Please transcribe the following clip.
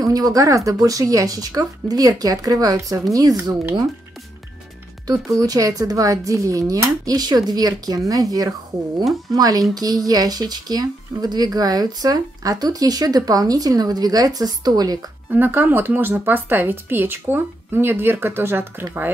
У него гораздо больше ящичков. Дверки открываются внизу. Тут получается два отделения. Еще дверки наверху. Маленькие ящички выдвигаются. А тут еще дополнительно выдвигается столик. На комод можно поставить печку. У нее дверка тоже открывается.